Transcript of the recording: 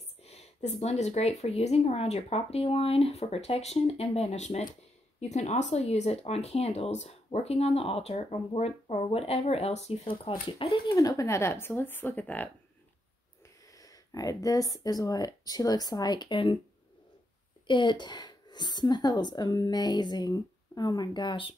This blend is great for using around your property line for protection and banishment. You can also use it on candles, working on the altar, or whatever else you feel called to. I didn't even open that up, so let's look at that. All right, this is what she looks like, and it smells amazing. Oh my gosh.